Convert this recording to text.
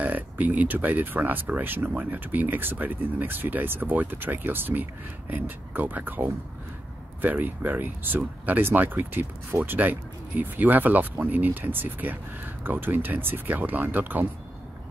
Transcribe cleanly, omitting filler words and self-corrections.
Being intubated for an aspiration pneumonia to being extubated in the next few days. Avoid the tracheostomy and go back home very, very soon. That is my quick tip for today. If you have a loved one in intensive care, go to intensivecarehotline.com.